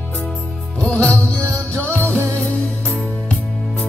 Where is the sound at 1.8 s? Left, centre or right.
Left.